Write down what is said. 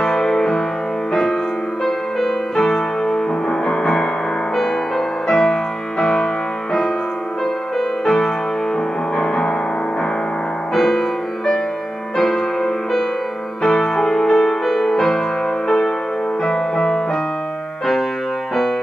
(no speech)